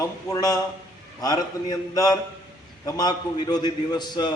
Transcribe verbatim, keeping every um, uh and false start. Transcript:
સંપૂર્ણ ભારતની અંદર તમાકુ વિરોધી દિવસ.